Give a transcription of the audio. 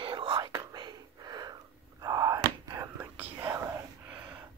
Like me. I am the killer.